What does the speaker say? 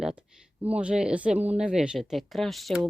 Може зиму не вижити. Краще.